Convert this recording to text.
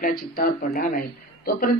आपल्या चित्तावर पडणार नाही तोपर्यंत.